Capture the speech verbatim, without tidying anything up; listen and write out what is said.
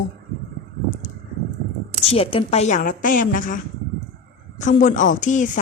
เฉียดกันไปอย่างละแต้มนะคะ ข้างบนออกที่